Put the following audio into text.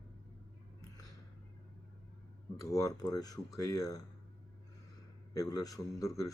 ধোয়ার পরে শুকাইয়া এগুলো সুন্দর করে।